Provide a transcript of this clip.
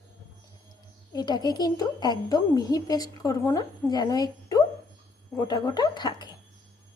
এটাকে কিন্তু একদম মিহি পেস্ট করব না, যেন একটু গোটা গোটা থাকে।